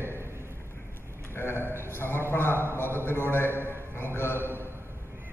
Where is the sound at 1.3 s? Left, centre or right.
Left.